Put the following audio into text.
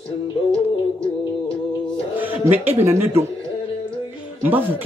Mais e bɛna ne dɔn, n b'a fɔ.